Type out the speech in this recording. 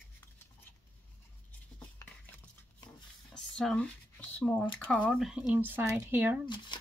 Some small card inside here.